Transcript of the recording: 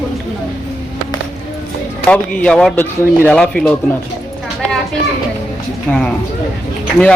బాబుకి ఈ అవార్డు వచ్చింది, మీరు ఎలా ఫీల్ అవుతున్నారు? చాలా హ్యాపీగా ఉందండి. మీరు.